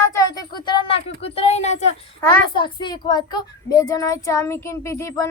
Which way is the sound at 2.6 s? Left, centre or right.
Centre.